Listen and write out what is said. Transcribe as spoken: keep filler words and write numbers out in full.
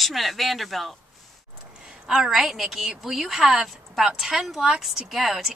Freshman at Vanderbilt. All right, Nikki. Well, you have about ten blocks to go to